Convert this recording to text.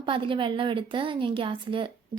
അപ്പോൾ അതിൽ വെള്ളമെടുത്ത് ഞാൻ ഗ്യാസിൽ